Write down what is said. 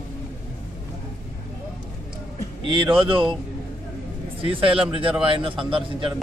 ఈరోజు శ్రీశైలం రిజర్వాయర్ను సందర్శించడం.